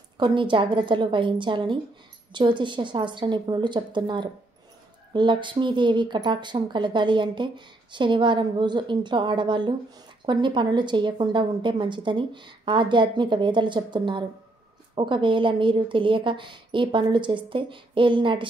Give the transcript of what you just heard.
కొన్ని జాగ్రత్తలు వహించాలని జ్యోతిష్య శాస్త్ర నిపుణులు చెప్తున్నారు. లక్ష్మీదేవి కటాక్షం కలగాలి అంటే శనివారం రోజు ఇంట్లో ఆడవాళ్ళు కొన్ని పనులు చేయకుండా ఉంటే మంచిదని ఆధ్యాత్మికవేత్తలు చెప్తున్నారు. ఒకవేళ మీరు తెలియక ఈ పనులు చేస్తే ఏలినాటి.